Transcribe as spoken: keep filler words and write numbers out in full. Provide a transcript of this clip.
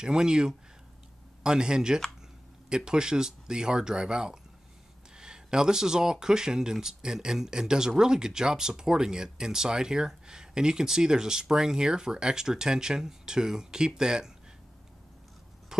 And when you unhinge it, it pushes the hard drive out. Now this is all cushioned and, and, and, and does a really good job supporting it inside here. And you can see there's a spring here for extra tension to keep that